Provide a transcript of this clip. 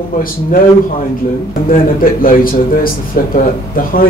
Almost no hind limb, and then a bit later there's the flipper. The hind